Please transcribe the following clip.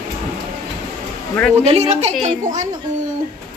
Murag Oh, dali ra kay kang kuan oh.